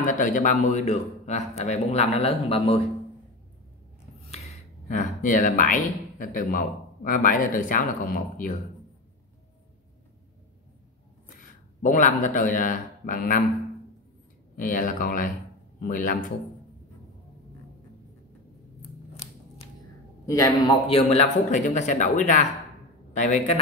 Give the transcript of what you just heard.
Ta trừ cho 30 được, tại vì 45 nó lớn hơn 30. Như vậy là 7 ta trừ 1, 7 ta trừ 6 là còn 1 giờ. 45 ta trừ là bằng 5, như vậy là còn lại 15 phút. Như vậy 1 giờ 15 phút thì chúng ta sẽ đổi ra, tại vì cái